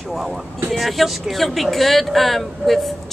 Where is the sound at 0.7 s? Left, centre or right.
Centre.